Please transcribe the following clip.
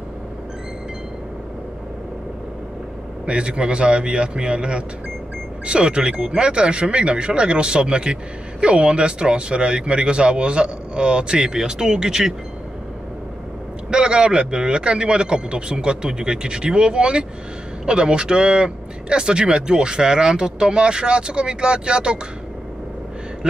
Nézzük meg az IV-ját, milyen lehet. Surtly good my attention, még nem is a legrosszabb neki. Jó van, de ezt transfereljük, mert igazából a CP az túl kicsi. De legalább lett belőle candy, majd a Kabutopsunkat tudjuk egy kicsit evolve-olni. Na de most ezt a gymet gyors felrántottam már, srácok, amint látjátok.